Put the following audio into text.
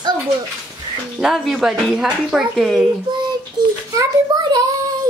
Love you, buddy. Happy birthday. Happy birthday. Happy birthday.